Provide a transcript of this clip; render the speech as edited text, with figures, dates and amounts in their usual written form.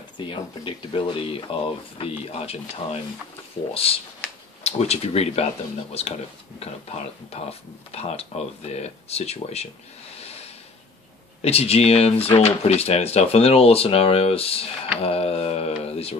The unpredictability of the Argentine force, which if you read about them, that was kind of part of their situation. ATGMs, all pretty standard stuff, and then all the scenarios. These are